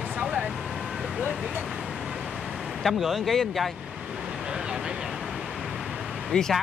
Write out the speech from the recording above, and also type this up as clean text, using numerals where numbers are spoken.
150 ký anh trai. Đi 6.